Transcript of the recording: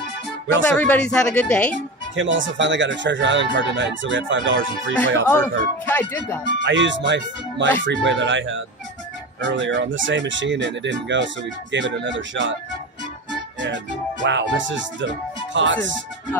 Hope everybody's had a good day. Kim also finally got a Treasure Island card tonight, and so we had $5 in free play off her card. I did that. I used my free play that I had earlier on the same machine, and it didn't go, so we gave it another shot. And wow, this is the pots.